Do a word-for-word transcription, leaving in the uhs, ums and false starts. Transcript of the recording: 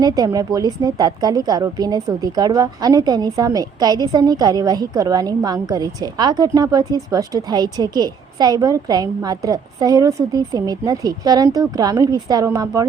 અને તેમણે પોલીસને તાત્કાલિક આરોપીને શોધી કાઢવા અને તેની સામે કાયદેસરની કાર્યવાહી કરવાની માંગ કરી છે. આ ઘટના પરથી સ્પષ્ટ થાય છે કે સાયબર ક્રાઇમ માત્ર શહેરો સુધી સીમિત નથી, પરંતુ ગ્રામીણ વિસ્તારોમાં પણ.